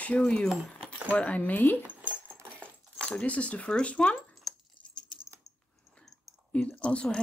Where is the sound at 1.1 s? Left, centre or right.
Left.